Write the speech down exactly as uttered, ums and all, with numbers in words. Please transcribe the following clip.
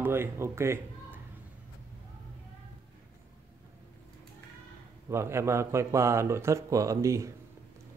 mươi, ok. Vâng, em quay qua nội thất của âm đi.